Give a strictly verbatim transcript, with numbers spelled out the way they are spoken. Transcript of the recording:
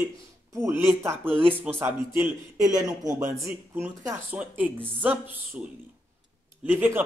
Pou Leta pran responsablite l e lè nou pran bandi pou nou trase yon egzanp sou li. Leve kanpe.